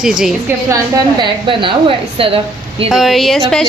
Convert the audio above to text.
जी। इसके front end back बना हुआ है इस तरह। और ये।